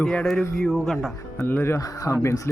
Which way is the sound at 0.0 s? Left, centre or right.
Centre.